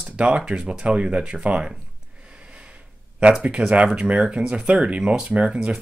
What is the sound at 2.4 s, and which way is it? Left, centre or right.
Snort, right.